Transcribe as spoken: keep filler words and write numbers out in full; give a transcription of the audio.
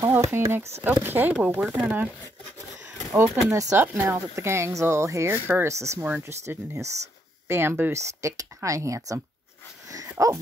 Hello, Phoenix. Okay, well, we're gonna open this up now that the gang's all here. Curtis is more interested in his bamboo stick. Hi, handsome. Oh,